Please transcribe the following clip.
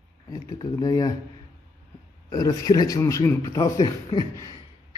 Это когда я расхерачил машину, пытался.